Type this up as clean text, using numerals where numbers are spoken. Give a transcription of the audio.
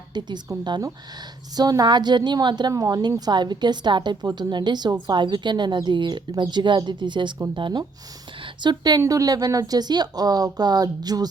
Tea తీసుకుంటాను. So నా journey మాత్రం మార్నింగ్ 5కే స్టార్ట్ అయిపోతుందండి. సో 5కే నేను అది మజ్జిగ అది తీసేసుకుంటాను. సో 10 to 11 వచ్చేసి ఒక జ్యూస్.